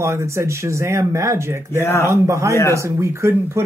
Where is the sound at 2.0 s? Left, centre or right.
Right.